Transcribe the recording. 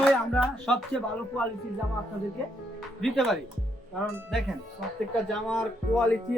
আমরা সবচেয়ে ভালো কোয়ালিটির জামা আপনাদেরকে দিতে পারি। কারণ দেখেন প্রত্যেকটা জামার কোয়ালিটি।